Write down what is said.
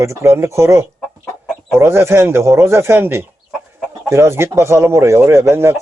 Çocuklarını koru. Horoz efendi, horoz efendi. Biraz git bakalım oraya. Oraya benden.